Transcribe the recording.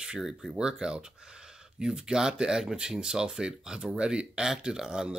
Fury pre-workout, you've got the agmatine sulfate have already acted on